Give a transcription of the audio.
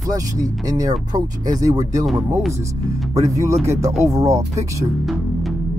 Fleshly in their approach as they were dealing with Moses. But if you look at the overall picture,